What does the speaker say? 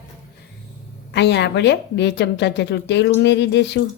અહીંયા આપણે 2 ચમચા જેટલું તેલ ઉમેરી દઈશું.